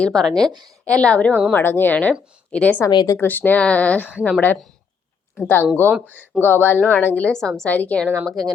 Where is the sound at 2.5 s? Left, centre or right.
Left.